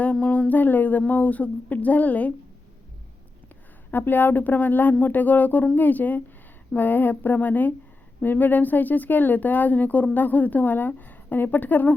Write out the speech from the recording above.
मळून झालं, एकदम मऊसूद पीठ झालेलं आहे. आपल्या आवडीप्रमाणे लहान मोठे गोळे करून घ्यायचे. बघा ह्याप्रमाणे मी मिडियम साईजचेच केले, तर अजूनही करून दाखवते तुम्हाला. आणि पटकन.